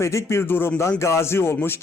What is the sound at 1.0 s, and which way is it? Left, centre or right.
Speech, left.